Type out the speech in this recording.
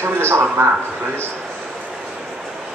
Show me this on a map, please.